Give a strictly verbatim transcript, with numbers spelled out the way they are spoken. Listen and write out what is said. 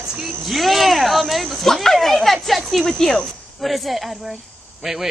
Yeah! What? I made that jet ski with you! What is it, Edward? Wait, wait.